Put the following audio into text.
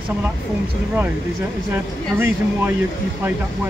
Some of that form to the road? Is there a reason why you played that well?